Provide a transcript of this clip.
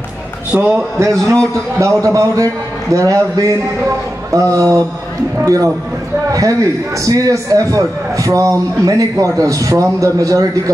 So there's no doubt about it. There have been heavy, serious effort from many quarters, from the majority.